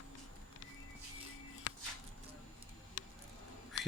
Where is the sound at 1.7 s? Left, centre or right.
Left.